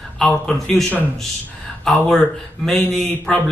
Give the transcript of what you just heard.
Our confusions, our many problems.